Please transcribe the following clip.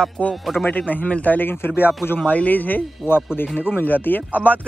आपको ऑटोमेटिक नहीं मिलता है, लेकिन फिर भी आपको जो माइलेज है वो आपको देखने को मिल जाती है। अब बात